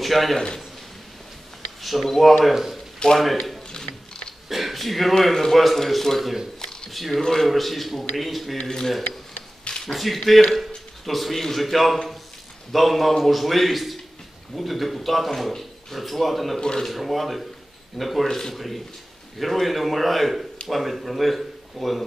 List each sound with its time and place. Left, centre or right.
0.0 s a man's voice: centre
1.8 s a man's voice: centre
3.1 s a man's voice: centre
3.7 s a sound: centre
4.5 s a man's voice: centre
6.6 s a sound: left
6.9 s speech: centre
8.6 s a man's voice: centre
9.7 s a sound: centre
9.9 s speech: centre